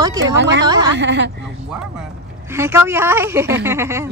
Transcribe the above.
Tới kìa, không mới tới hả? Lùng quá mà. Câu gì?